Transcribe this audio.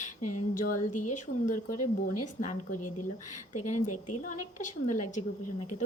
জল দিয়ে সুন্দর করে বনে স্নান করিয়ে দিল। তো এখানে দেখতে কিন্তু অনেকটা সুন্দর লাগছে গোপুসোনাকে। তো।